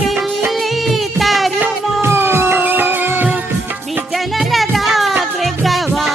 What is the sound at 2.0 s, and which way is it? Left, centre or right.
Music, right.